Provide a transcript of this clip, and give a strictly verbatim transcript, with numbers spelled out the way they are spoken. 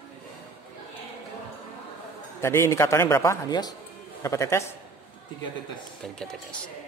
Tadi indikatornya berapa, Adios? Berapa tetes? Tiga tetes. Tiga tetes.